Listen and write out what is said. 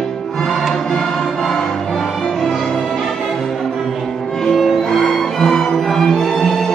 (no speech)